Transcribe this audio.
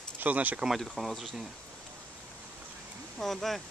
Что знаешь о команде Духовного Возрождения? Молодая.